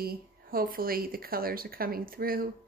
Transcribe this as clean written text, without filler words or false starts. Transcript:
Hopefully the colors are coming through.